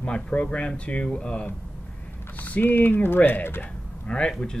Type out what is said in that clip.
My program to Seeing Red, all right, which is